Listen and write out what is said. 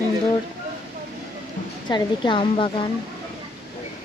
সুন্দর চারিদিকে আম বাগান।